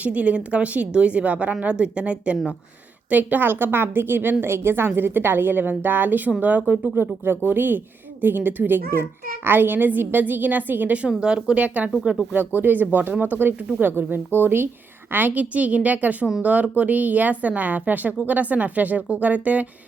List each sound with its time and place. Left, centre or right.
0.0 s a woman's voice: right